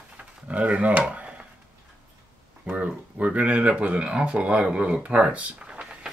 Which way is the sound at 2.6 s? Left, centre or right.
Right.